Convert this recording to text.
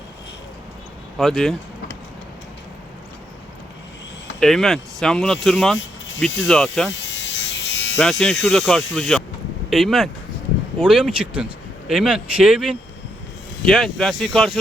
Hadi. Eymen, sen buna tırman. Bitti zaten. Ben seni şurada karşılayacağım. Eymen, oraya mı çıktın? Eymen, şeye bin. Gel, ben seni karşılayacağım.